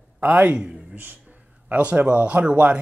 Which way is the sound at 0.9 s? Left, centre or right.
Right.